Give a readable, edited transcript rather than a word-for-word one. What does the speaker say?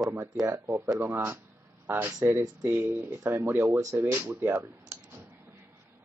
Formatear, o perdón, a hacer esta memoria USB booteable.